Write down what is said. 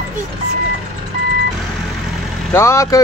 Taco.